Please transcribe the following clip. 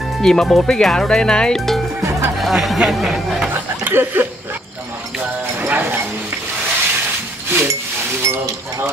Gì mà bột với gà đâu đây này?